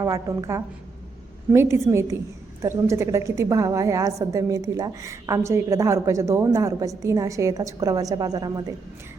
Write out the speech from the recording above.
वाटून खा. मेथीच मेथी. तर तुमच्या तिकडं किती भाव आहे आज सध्या मेथीला? आमच्या इकडे 10 रुपयाचे 2, 10 रुपयाचे 3 असे येतात शुक्रवारच्या बाजारामध्ये.